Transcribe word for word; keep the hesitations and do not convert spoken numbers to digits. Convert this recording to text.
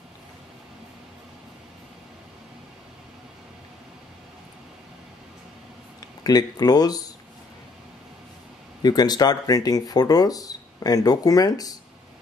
Click close. You can start printing photos and documents.